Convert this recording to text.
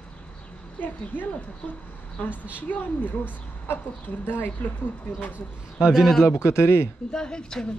Ia că el a făcut asta și eu am miros a cuptor, da, e plăcut mirosul. A, vine de la bucătărie? Da, hai ce.